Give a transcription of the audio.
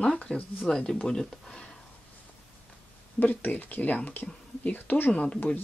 Накрест сзади будет бретельки, лямки. Их тоже надо будет